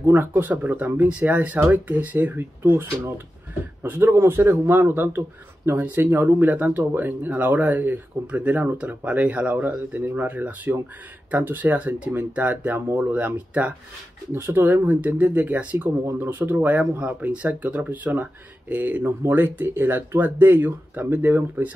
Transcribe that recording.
Algunas cosas, pero también se ha de saber que ese es virtuoso en otro. Nosotros como seres humanos, tanto nos enseña Orúmila, tanto a la hora de comprender a nuestra pareja, a la hora de tener una relación, tanto sea sentimental, de amor o de amistad, nosotros debemos entender de que así como cuando nosotros vayamos a pensar que otra persona nos moleste el actuar de ellos, también debemos pensar.